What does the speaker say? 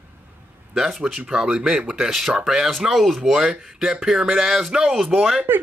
That's what you probably meant with that sharp ass nose, boy. That pyramid ass nose, boy.